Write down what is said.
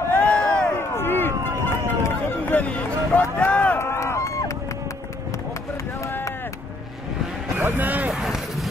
Pojďme!